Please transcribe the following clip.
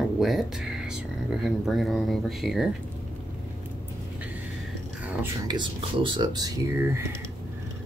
Wet, so I'm gonna go ahead and bring it on over here. I'll try and get some close-ups here.